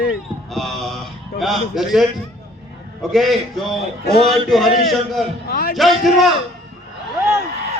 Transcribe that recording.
That's it. Okay, so over to Harish Shankar. Jai cinema.